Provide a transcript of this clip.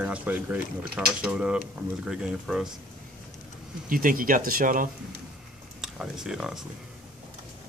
Guys played great. You know, the crowd showed up. I mean, it was a great game for us. You think he got the shot off? I didn't see it, honestly.